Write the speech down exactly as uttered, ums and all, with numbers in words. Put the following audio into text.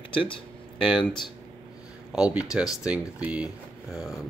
And I'll be testing the um,